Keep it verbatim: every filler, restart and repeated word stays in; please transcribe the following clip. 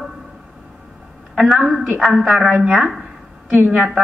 Enam diantaranya dinyatakan.